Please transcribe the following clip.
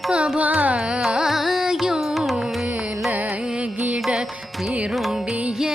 அபாயம் விலகிட விரும்பிய.